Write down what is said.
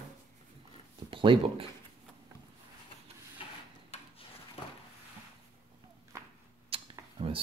The playbook. I'm going to